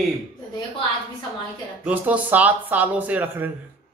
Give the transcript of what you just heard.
तो देखो आज भी संभाल के रखा। दोस्तों 7 सालों से रख रहे।